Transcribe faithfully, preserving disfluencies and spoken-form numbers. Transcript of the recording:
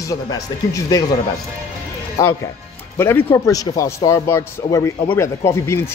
Are the best. The cream cheese bagels are the best. Okay. But every corporation can follow Starbucks, where we, where we at, the Coffee Bean and